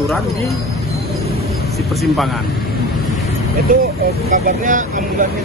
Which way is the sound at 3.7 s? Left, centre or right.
Right.